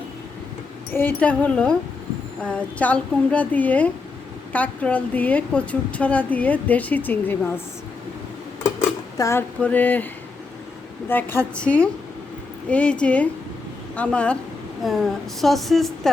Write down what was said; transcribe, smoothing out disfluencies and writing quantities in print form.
এইটা হলো চাল কুমড়া দিয়ে, কাঁকরোল দিয়ে, কচুর ছড়া দিয়ে দেশি চিংড়ি মাছ। তারপরে দেখাচ্ছি এই যে আমার সসেজ।